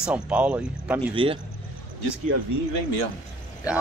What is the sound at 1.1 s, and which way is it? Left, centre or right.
Speech, centre.